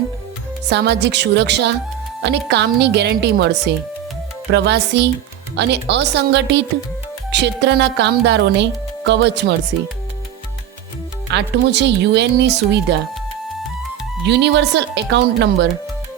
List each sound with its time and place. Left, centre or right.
0.7 s speech: right
11.3 s speech: right
14.3 s speech: right